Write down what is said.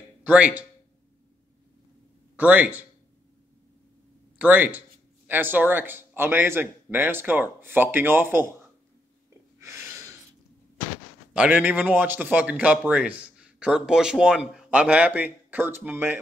Great. Great. Great. SRX. Amazing. NASCAR. Fucking awful. I didn't even watch the fucking Cup race. Kurt Busch won. I'm happy. Kurt's my man.